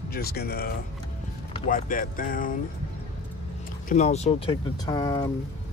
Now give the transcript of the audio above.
Just gonna wipe that down. Can also take the time